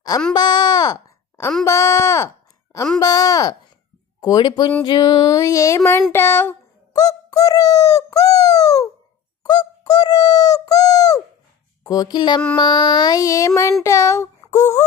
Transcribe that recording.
అంబా అంబా అంబా. కోడిపుంజు ఏమంటావ్? కుక్కురు కూ కుక్కురు కూ. కోకిలమ్మ ఏమంటావ్? కుహు.